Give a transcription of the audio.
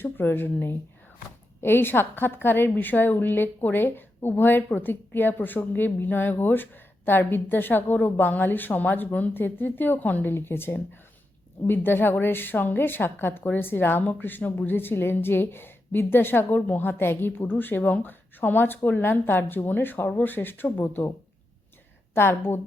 প্রয়োজন নেই। এই সাক্ষাৎকারের বিষয় উল্লেখ করে উভয়ের প্রতিক্রিয়া প্রসঙ্গে বিনয় ঘোষ তার বিদ্যাসাগর ও বাঙালি সমাজ গ্রন্থের তৃতীয় খণ্ডে লিখেছেন, বিদ্যাসাগরের সঙ্গে সাক্ষাৎ করে শ্রীরামকৃষ্ণ বুঝেছিলেন যে বিদ্যাসাগর মহাত্যাগী পুরুষ এবং সমাজ কল্যাণ তার জীবনের সর্বশ্রেষ্ঠ ব্রত। তার।